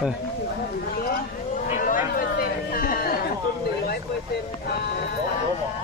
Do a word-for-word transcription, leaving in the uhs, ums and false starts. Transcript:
ร้อยเปอร์เซ็นต์ค่ะคุณหนึ่งร้อยเปอร์เซ็นต์ค่ะ